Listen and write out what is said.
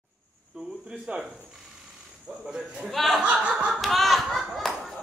2 3 start.